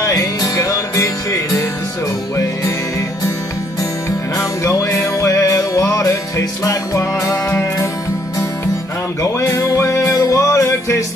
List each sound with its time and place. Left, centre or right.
0.0 s music: left
4.4 s music: left
5.9 s music: left
6.3 s music: left
9.2 s music: left